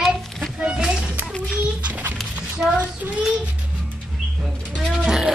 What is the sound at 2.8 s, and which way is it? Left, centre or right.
Child singing, right.